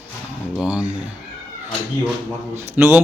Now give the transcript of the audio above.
బాగుంది. నువ్వు.